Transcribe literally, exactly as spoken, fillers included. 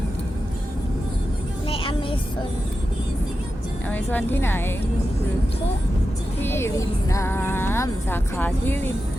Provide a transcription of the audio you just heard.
ในอเมซอน อเมซอนที่ไหน ทุก ที่ริมน้ำสาขาที่ริม